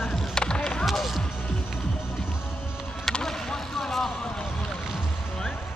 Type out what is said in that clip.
What?